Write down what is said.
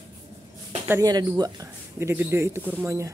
Tadinya ada dua, gede-gede itu kurmanya.